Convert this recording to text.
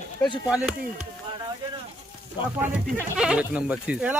कशी quality, quality. एक number चीज. याला.